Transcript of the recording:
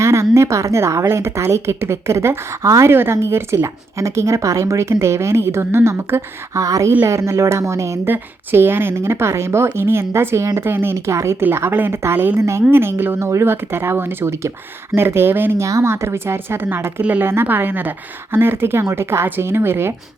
ഞാൻ അന്നേ പറഞ്ഞതാ അവളെ എന്റെ തലയിൽ കെട്ടി വെക്കരുത്, ആരും അത് അംഗീകരിച്ചില്ല എന്നൊക്കെ ഇങ്ങനെ പറയുമ്പോഴേക്കും ദേവയാനി ഇതൊന്നും നമുക്ക് അറിയില്ലായിരുന്നല്ലോടാ മോനെ, എന്ത് ചെയ്യാൻ എന്നിങ്ങനെ പറയുമ്പോൾ ഇനി എന്താ ചെയ്യേണ്ടത് എന്ന് എനിക്ക് അറിയത്തില്ല, അവളെ എന്റെ തലയിൽ നിന്ന് എങ്ങനെയെങ്കിലും ഒന്ന് ഒഴിവാക്കി തരാമോ എന്ന് ചോദിക്കും. അന്നേരം ദേവയാനി ഞാൻ മാത്രം വിചാരിച്ചാൽ അത് നടക്കില്ലല്ലോ എന്നാണ് പറയുന്നത്. അന്നേരത്തേക്ക് അങ്ങോട്ടേക്ക് അജയനും വരികയെ.